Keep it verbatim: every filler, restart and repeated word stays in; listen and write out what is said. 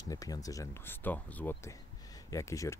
Pieniądze rzędu sto złotych. Jakieś.